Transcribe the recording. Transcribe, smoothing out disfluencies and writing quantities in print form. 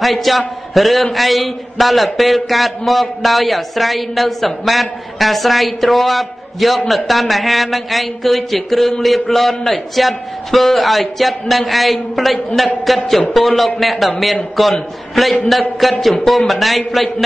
ហើយចោះរឿងអីដល់ពេលកើតមកដោយអាស្រ័យនៅសម្បត្តិ អាស្រ័យទ្រព្យ យកនៅតណ្ហានឹងឯងគឺជាគ្រឿងលៀបលននៅចិត្ត ធ្វើឲ្យចិត្តនឹងឯងភ្លេចនឹកគិតចំពោះលោកអ្នកដ៏មានគុណ ភ្លេចនឹកគិតចំពោះម្ដាយ ភ្លេច។